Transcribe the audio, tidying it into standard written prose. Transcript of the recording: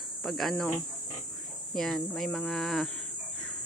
Pag ano, yan, may mga